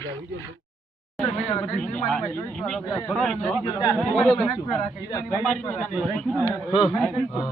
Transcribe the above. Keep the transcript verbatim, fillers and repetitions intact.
હા.